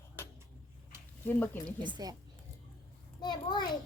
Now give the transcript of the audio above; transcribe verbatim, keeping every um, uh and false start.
กินมากินนี่กิน แซ่บ แม่บอย